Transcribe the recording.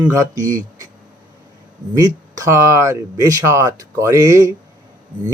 সাংঘাতিক, মিথ্যার বেসাত করে।